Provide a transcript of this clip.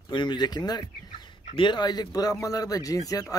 Önümüzdekiler. Bir aylık Brahmalarda cinsiyet.